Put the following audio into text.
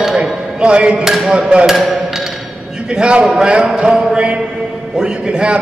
Grain. Not anything you want, but you can have a round tongue grain, or you can have